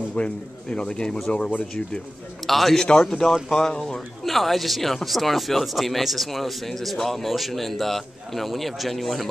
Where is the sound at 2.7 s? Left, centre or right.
Centre.